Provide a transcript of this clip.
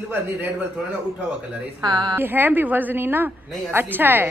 Silver नहीं, red वाला थोड़ा ना उठा हुआ कलर है इसलिए। हाँ, ये है भी वजनी ना, नहीं, अच्छा है।